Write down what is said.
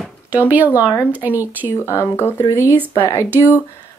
Don't be alarmed, I need to go through these, but I do